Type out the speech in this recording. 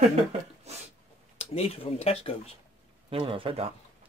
These were from Tesco's. No one said that.